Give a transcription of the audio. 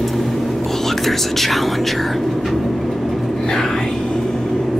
Oh, look, there's a Challenger. Nice.